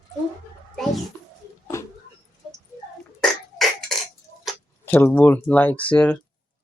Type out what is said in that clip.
ચલ બોલ, like, share.